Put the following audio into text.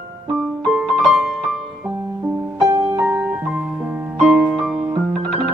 (no speech)